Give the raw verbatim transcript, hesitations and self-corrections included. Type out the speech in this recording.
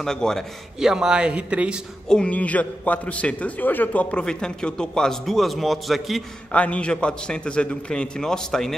Agora, Yamaha R três ou Ninja quatrocentos. E hoje eu tô aproveitando que eu tô com as duas motos aqui. A Ninja quatrocentos é de um cliente nosso, tá aí, né?